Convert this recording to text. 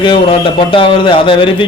ஒரு ஆள்கிட்ட பட்டா வருது, அதை வெரிஃபை.